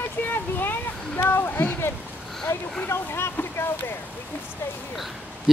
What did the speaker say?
No, Aiden. Aiden, we don't have to go there. We can stay here.